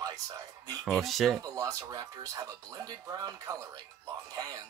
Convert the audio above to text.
Eyesight. The Oh shit. Velociraptors have a blended brown coloring, long hands.